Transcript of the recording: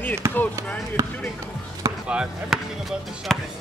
Need a coach, man. I need a shooting coach. 5. Everything about the shot is